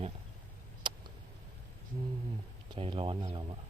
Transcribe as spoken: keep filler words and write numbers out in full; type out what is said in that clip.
อืมใจร้อนนะเราอะ